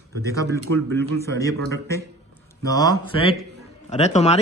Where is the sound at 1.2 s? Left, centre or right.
Centre.